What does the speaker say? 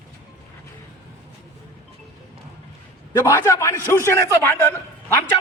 हे भाजप आणि शिवसेनेचं भांडण आमच्या.